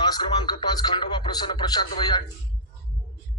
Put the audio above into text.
तास क्रमांक 5 खंडोबा प्रसन्न प्रशांत भैया.